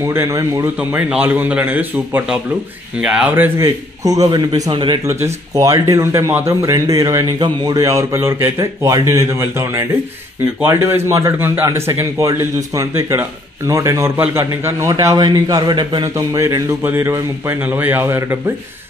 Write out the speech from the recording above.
380, 390, 400 అనేది సూపర్ టాప్లు. ఇంకా యావరేజ్గా ఎక్కువగా వినిపిస్తున్న రేట్లు వచ్చేసి క్వాలిటీలు ఉంటే మాత్రం 220 ఇంకా 350 రూపాయల వరకు అయితే క్వాలిటీలు అయితే వెళ్తూ ఉన్నాయండి. ఇంకా క్వాలిటీ వైజ్ మాట్లాడుకుంటే అంటే సెకండ్ క్వాలిటీలు చూసుకుంటే ఇక్కడ 180 రూపాయలు కట్టిన ఇంకా 150 ఇంకా 60, 70, 90, 2, 10, 20, 30, 40, 50, 60, 70.